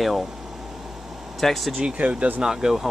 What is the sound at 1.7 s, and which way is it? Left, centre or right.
Speech, right.